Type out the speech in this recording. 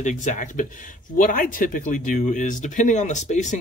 Exact, but what I typically do is, depending on the spacing